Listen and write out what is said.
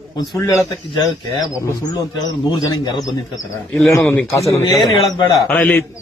ಒಂದ್ ಸುಳ್ಳು ಹೇಳತಕ್ಕ ಜಾಗಕ್ಕೆ ಒಬ್ಬ ಸುಳ್ಳು ಅಂತ ಹೇಳಿದ್ರೆ 100 ಜನ ಹಿಂಗ್ ಯಾರೋ ಬಂದ್ ನಿಂತ್ಕೋತಾರ. ಇಲ್ಲ, ಹೇಳೋಣ ನಿನ್ ಕಾಸು. ಏನ್ ಹೇಳದ್ ಬೇಡ. ಅಣ್ಣ, ಇಲ್ಲಿ.